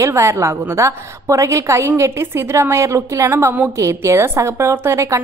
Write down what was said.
വൈറലാകുന്നത്. പുറകിൽ കൈയും കെട്ടി സേതുരാമയ്യർ ലുക്കിലാണ് മമ്മൂക്ക എത്തിയത്. സഹപ്രവർത്തകരെ.